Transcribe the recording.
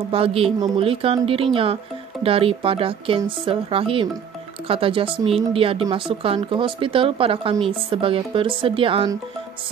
Bagi memulihkan dirinya daripada kanser rahim. Kata Jasmine, dia dimasukkan ke hospital pada Khamis sebagai persediaan.